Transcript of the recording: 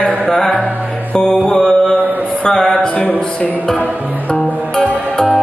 That whole world fried to see.